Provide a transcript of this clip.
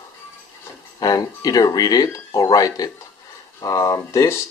and either read it or write it. This